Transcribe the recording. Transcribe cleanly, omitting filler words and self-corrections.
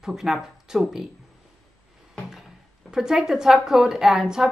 På knap 2B. Protector Top Coat er en top.